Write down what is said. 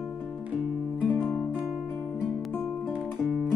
(no speech)